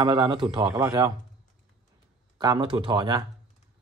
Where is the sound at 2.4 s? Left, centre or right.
Centre.